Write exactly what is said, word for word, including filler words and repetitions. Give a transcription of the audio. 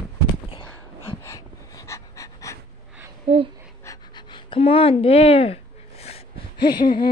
Oh, come on, bear.